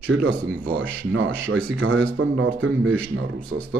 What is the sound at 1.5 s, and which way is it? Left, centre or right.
Speech, right.